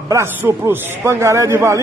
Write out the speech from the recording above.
Abraço pros Pangaré de Valinhos.